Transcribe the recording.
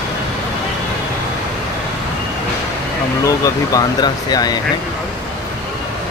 हम लोग अभी बांद्रा से आए हैं।